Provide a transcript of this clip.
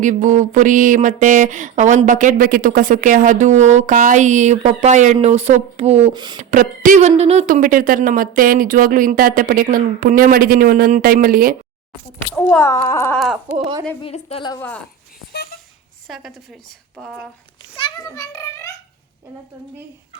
ಗಿಬ್ಬು, ಪುರಿ, ಮತ್ತು ಒಂದು ಬಕೆಟ್ ಬೇಕಿತ್ತು ಕಸಕ್ಕೆ, ಅದು, ಕಾಯಿ, ಪಪ್ಪಾಯ ಹಣ್ಣು, ಸೊಪ್ಪು ಪ್ರತಿಯೊಂದೂ ತುಂಬಿಟ್ಟಿರ್ತಾರೆ ನಮ್ಮ ಅತ್ತೆ. ನಿಜವಾಗ್ಲೂ ಇಂಥ ಅತ್ತೆ ಪಡೆಯೋಕೆ ನಾನು ಪುಣ್ಯ ಮಾಡಿದ್ದೀನಿ ಒಂದೊಂದು ಟೈಮಲ್ಲಿ. ವಾ, ಫೋನೇ ಬೀಳಿಸ್ತಲ್ಲವ್ವ. ಸಾಕತ್ತು ಫ್ರೆಂಡ್ಸ್. ಪಾ ಎಲ್ಲ ತಂದು.